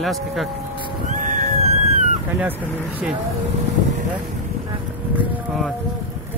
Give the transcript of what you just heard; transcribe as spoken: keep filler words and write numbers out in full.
Коляска как коляска для вещей. Да? Вот.